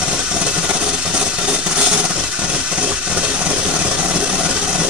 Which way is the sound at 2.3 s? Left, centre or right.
Centre.